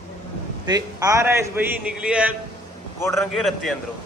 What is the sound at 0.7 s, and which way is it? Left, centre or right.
A man's voice, centre.